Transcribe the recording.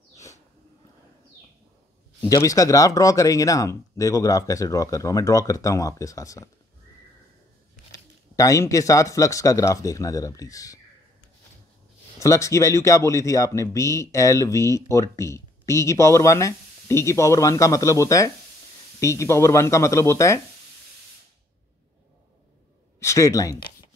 जब इसका graph draw करेंगे ना हम, देखो ग्राफ कैसे ड्रॉ कर रहा हूं मैं, ड्रॉ करता हूं आपके साथ साथ। टाइम के साथ फ्लक्स का ग्राफ देखना जरा प्लीज। फ्लक्स की वैल्यू क्या बोली थी आपने, B L V और टी। टी की पावर 1 है, टी की पावर 1 का मतलब होता है, टी की पावर 1 का मतलब होता है स्ट्रेट लाइन।